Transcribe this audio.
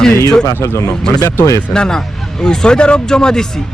ইউরোপে আসার জন্য, মানে ব্যর্থ হয়েছে? না না, ওই সৌদি আরব জমা দিছি।